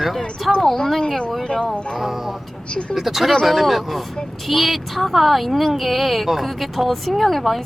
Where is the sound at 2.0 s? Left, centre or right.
Centre.